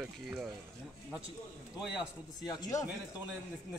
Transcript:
Kila je. Znači, to je jasno da si jači od mene, to ne.